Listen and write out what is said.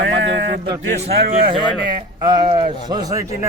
બધી સારવાર છે ને આ સોસાયટીના.